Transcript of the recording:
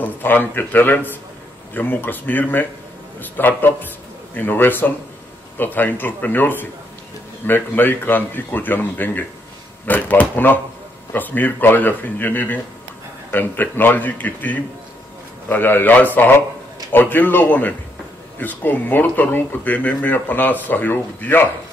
संस्थान के टैलेंट्स जम्मू कश्मीर में स्टार्टअप्स, इनोवेशन तथा एंटरप्रेन्योरशिप में एक नई क्रांति को जन्म देंगे। मैं एक बार पुनः Kashmir College of Engineering and Technology की टीम, राजा एजाज साहब और जिन लोगों ने भी इसको मूर्त रूप देने में अपना सहयोग दिया है।